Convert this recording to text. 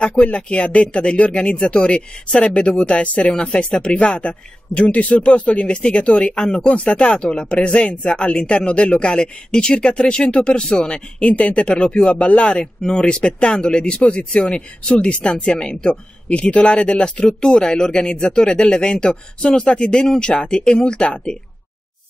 A quella che, a detta degli organizzatori, sarebbe dovuta essere una festa privata. Giunti sul posto, gli investigatori hanno constatato la presenza all'interno del locale di circa 300 persone, intente per lo più a ballare, non rispettando le disposizioni sul distanziamento. Il titolare della struttura e l'organizzatore dell'evento sono stati denunciati e multati.